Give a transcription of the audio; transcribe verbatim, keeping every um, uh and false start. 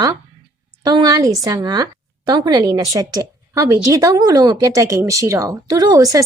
သုံး ငါးလီ ဆယ့်ငါး သုံး ခုနစ်လီ နှစ်ဆယ့်တစ်ဟုတ်ပြီဒီသုံးခုလုံးကိုပြတ်တဲ့ကိန်းမရှိတော့ဘူး။သူတို့ကိုဆက်